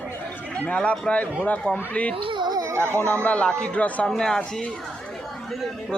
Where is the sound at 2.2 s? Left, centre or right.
Right.